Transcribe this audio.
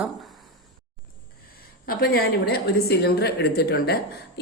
അപ്പം ഞാനിവിടെ ഒരു സിലിണ്ടർ എടുത്തിട്ടുണ്ട്.